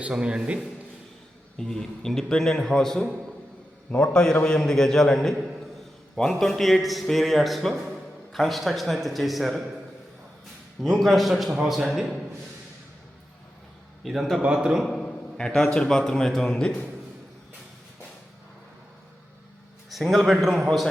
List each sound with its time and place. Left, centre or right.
0.0 s a man's voice: centre
1.5 s a man's voice: centre
10.8 s a man's voice: centre
14.0 s a man's voice: centre
14.4 s a man's voice: centre
14.8 s a man's voice: centre
19.9 s a man's voice: centre